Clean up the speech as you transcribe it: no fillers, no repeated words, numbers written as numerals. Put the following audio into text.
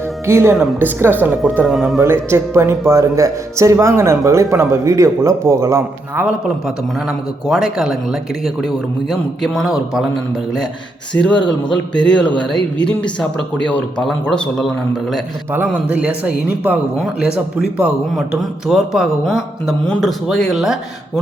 கீழே நம்ம டிஸ்கிரிப்ஷனில் கொடுத்துருங்க நண்பர்களே, செக் பண்ணி பாருங்கள். சரி வாங்க நண்பர்களே, இப்போ நம்ம வீடியோக்குள்ளே போகலாம். நாவலப்பழம் பார்த்தோம்னா நமக்கு கோடை காலங்களில் கிடைக்கக்கூடிய ஒரு மிக முக்கியமான ஒரு பழம் நண்பர்களே. சிறுவர்கள் முதல் பெரியவர்கள் வரை விரும்பி சாப்பிடக்கூடிய ஒரு பழம் கூட சொல்லலாம் நண்பர்களே. இந்த பழம் வந்து லேசாக இனிப்பாகவும் லேசாக புளிப்பாகவும் மற்றும் துவர்ப்பாகவும் இந்த மூன்று சுவைகளில்.